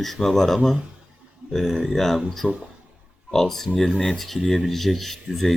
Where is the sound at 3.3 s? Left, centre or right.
Centre.